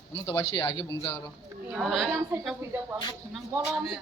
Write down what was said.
Omo to baisi age bongjak aro.